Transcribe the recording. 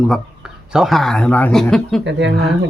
บักเสาห้าเห็นไหมทีนี้ ก็เดี๋ยวนั้น